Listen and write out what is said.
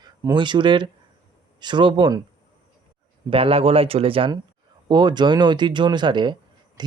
মহীশূরের শ্রবণ বেলাগোলায় চলে যান ও জৈন ঐতিহ্য অনুসারে।